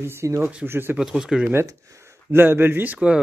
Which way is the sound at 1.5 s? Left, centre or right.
Right.